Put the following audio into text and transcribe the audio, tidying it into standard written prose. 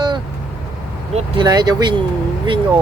รถที่ไหนจะวิ่งวิ่งอ